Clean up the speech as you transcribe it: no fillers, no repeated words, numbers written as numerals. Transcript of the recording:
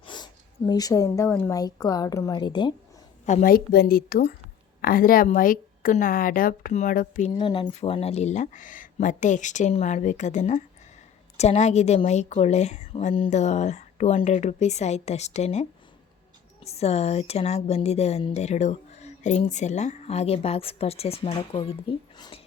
ಮೀಶೋಯಿಂದ ಒಂದು mike order ಮಾಡಿದ್ದೆ. ಆ ಮೈಕ್ ಬಂದಿತ್ತು. ಆದರೆ ಆ ಮೈಕನ್ನ ಅಡಾಪ್ಟ್ ಮಾಡೋ ಪಿನ್ನು ನನ್ನ ಫೋನಲ್ಲಿಲ್ಲ. ಮತ್ತೆ ಎಕ್ಸ್ಚೇಂಜ್ ಮಾಡ್ಬೇಕು ಅದನ್ನು. ಚೆನ್ನಾಗಿದೆ ಮೈಕ್ ಒಳ್ಳೆ, ಒಂದು 200 ರುಪೀಸ್ ಆಯ್ತು ಅಷ್ಟೇ. ಚೆನ್ನಾಗಿ ಬಂದಿದೆ ಒಂದೆರಡು ರಿಂಗ್ಸ್ ಎಲ್ಲ. ಹಾಗೆ ಬ್ಯಾಗ್ಸ್ ಪರ್ಚೇಸ್ ಮಾಡೋಕ್ಕೆ ಹೋಗಿದ್ವಿ.